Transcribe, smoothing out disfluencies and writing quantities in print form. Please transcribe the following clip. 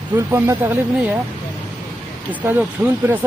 Fuel pump में तकलीफ नहीं है, इसका जो फ्यूल प्रेशर।